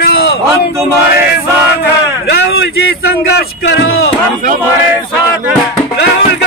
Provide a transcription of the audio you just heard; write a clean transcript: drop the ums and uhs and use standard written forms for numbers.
हम तुम्हारे साथ हैं। राहुल जी संघर्ष करो, हम तुम्हारे साथ हैं। राहुल।